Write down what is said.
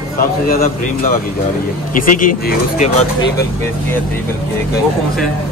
सबसे ज्यादा ब्रीम लगा की जा रही है। इसी की? जी, उसके बाद 3 मिल्क पेस्ट्री है, 3 मिल्क केक है। वो कौन से हैं?